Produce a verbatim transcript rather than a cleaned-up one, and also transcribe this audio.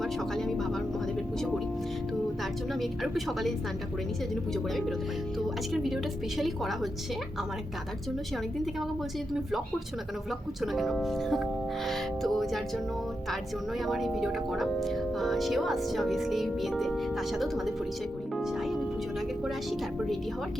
সকালে আমি বাবার মহাদেবের পুজো করি, তো তার জন্য আমি আরও একটু সকালে স্নানটা করে নিয়েছি, তার জন্য পুজো করে আমি বেরোতে পারি। তো আজকের ভিডিওটা স্পেশালি করা হচ্ছে আমার এক দাদার জন্য। সে অনেকদিন থেকে আমাকে বলছে যে তুমি ভ্লগ করছো না কেন, ভ্লগ করছো না কেন, তো যার জন্য তার জন্যই আমার এই ভিডিওটা করা। সেও আসছে অবভিয়াসলি এই বিয়েতে, তার সাথেও তোমাদের পরিচয় করি। যাই আমি পুজোটা আগে করে আসি, তারপর রেডি হওয়ার।